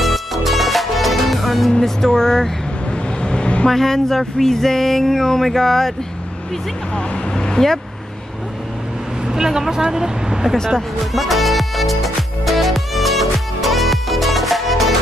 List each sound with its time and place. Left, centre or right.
0.0 s music: centre
1.7 s speech: centre
2.9 s vehicle: left
3.6 s speech: centre
7.0 s speech: centre
9.2 s speech: centre
10.7 s music: centre